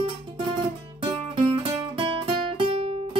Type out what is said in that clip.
(no speech)